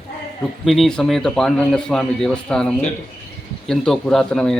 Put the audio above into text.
రుక్మిణీ సమేత పాండురంగస్వామి దేవస్థానము ఎంతో పురాతనమైన.